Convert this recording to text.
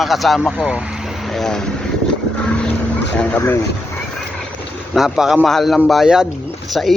Kasama ko. Ayan. Ayan kami. Napakamahal ng bayad sa.